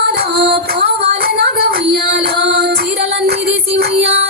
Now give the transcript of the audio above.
పోవాలే నాగ ఉయ్యాలో, చీరలన్నీ తీసి ఉయ్యాలో.